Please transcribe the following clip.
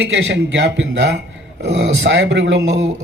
Communication ಗ್ಯಾಪಿಂದ ಸಾಹೇಬ್ರುಗಳು.